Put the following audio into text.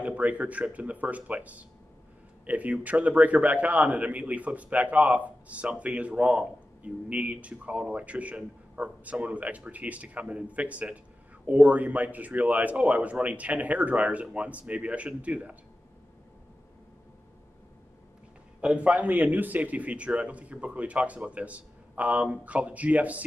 The breaker tripped in the first place. If you turn the breaker back on and it immediately flips back off, something is wrong. You need to call an electrician or someone with expertise to come in and fix it. Or you might just realize, oh, I was running 10 hair dryers at once. Maybe I shouldn't do that. And then finally, a new safety feature, I don't think your book really talks about this, called the GFCI.